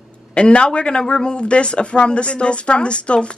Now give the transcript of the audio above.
And now we're gonna remove this from the stove.